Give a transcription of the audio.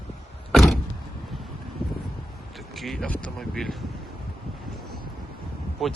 Такий автомобіль.